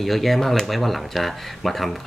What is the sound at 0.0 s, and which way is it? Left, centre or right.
Speech, centre.